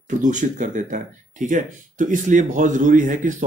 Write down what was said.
प्रदूषित कर देता है। ठीक है, तो इसलिए बहुत जरूरी है कि।